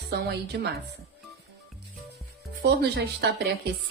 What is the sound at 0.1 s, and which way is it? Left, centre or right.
Speech, right.